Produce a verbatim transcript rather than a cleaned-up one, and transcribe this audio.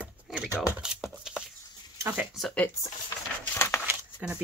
Here we go. Okay, so it's gonna be